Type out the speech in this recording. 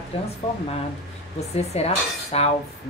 Transformado, você será salvo.